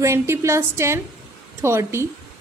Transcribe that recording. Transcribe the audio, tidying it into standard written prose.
20 plus 10, 30.